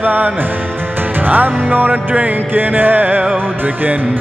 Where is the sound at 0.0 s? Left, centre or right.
Right.